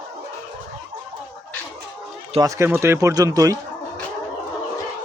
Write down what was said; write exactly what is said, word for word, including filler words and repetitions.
তো আজকের মতো এই পর্যন্তই।